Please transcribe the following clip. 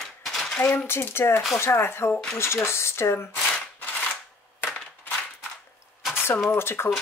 I emptied what I thought was just some horticulture.